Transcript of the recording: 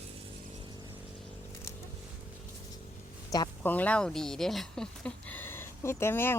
จับของเล่าดีเด้ล่ะ มีแต่แมง